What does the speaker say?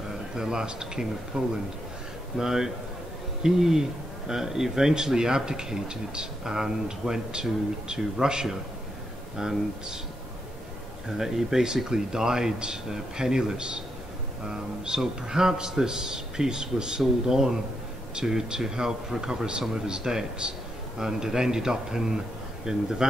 The last king of Poland. Now, he eventually abdicated and went to Russia, and he basically died penniless. So perhaps this piece was sold on to help recover some of his debts, and it ended up in the